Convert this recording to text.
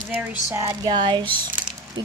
Very sad, guys.